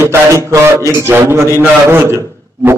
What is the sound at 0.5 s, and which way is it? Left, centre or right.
A man's voice, right.